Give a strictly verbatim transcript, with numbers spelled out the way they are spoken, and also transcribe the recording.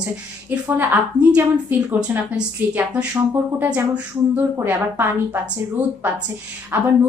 এর ফলে আপনি যেমন ফিল করছেন আপনার স্ত্রীকে, আপনার সম্পর্কটা যেমন সুন্দর করে আবার পানি পাচ্ছে, রোদ পাচ্ছে, আবার।